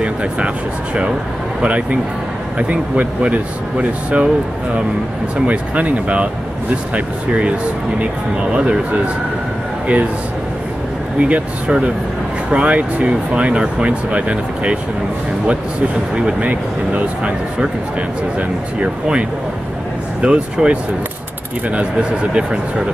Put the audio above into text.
Anti-fascist show, but I think what is so in some ways cunning about this type of series, unique from all others, is we get to sort of try to find our points of identification and what decisions we would make in those kinds of circumstances. And to your point, those choices, even as this is a different sort of